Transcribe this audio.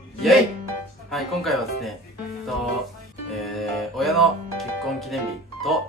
イエイ。はい、今回はですね、親の結婚記念日と。